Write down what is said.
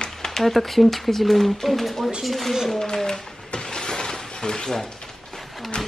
А это Ксюнчика зелененький. Очень тяжелые.